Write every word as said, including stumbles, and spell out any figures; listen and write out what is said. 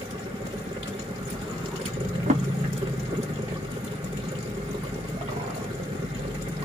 (no speech)